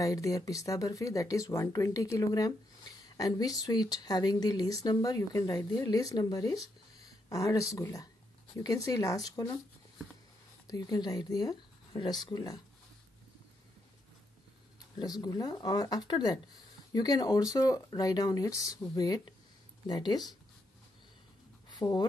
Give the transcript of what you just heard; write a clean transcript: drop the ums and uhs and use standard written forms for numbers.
Write there pista barfi, that is 120 kilogram. And which sweet having the least number, you can write there least number is rasgulla. You can see last column, so you can write there rasgulla. Or after that you can also write down its weight, that is 4.